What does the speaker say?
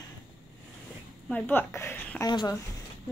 My book. I have a.